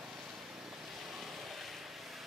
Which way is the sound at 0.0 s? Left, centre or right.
Centre.